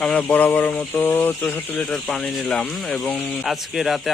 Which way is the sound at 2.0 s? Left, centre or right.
Centre.